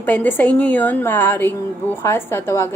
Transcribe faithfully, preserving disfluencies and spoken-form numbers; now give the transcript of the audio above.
Depende sa inyo yun, maaaring bukas tatawagan.